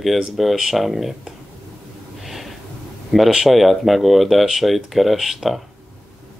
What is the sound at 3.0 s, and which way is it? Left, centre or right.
Speech, centre.